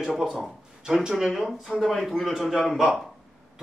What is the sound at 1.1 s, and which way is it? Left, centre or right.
A man's voice, centre.